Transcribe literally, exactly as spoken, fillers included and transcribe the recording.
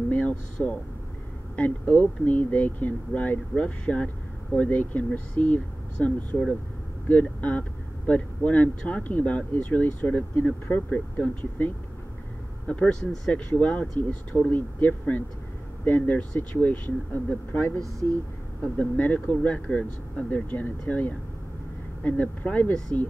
Male soul. And openly they can ride roughshod or they can receive some sort of good op, but what I'm talking about is really sort of inappropriate, don't you think? A person's sexuality is totally different than their situation of the privacy of the medical records of their genitalia. And the privacy.